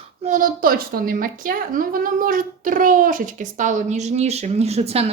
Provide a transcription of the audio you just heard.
Ну, воно точно не м'яке, ну воно може трошечки стало ніжнішим, ніж оце.